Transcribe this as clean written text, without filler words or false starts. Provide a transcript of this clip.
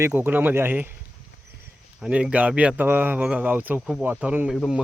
कोकणामध्ये आहे आणि गावी आता बघा, गावचं खूप वातावरण एकदम.